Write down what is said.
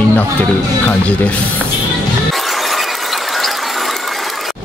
になってる感じです。